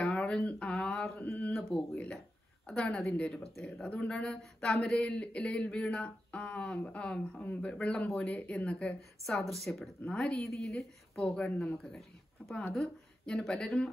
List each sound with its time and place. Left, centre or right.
0.0 s a sound: centre
1.7 s speech: centre
2.1 s a sound: centre
3.1 s speech: centre
3.5 s speech: centre
9.2 s a woman's voice: centre
10.0 s speech: centre
10.4 s a woman's voice: centre
11.2 s speech: centre
11.5 s a woman's voice: centre
12.4 s speech: centre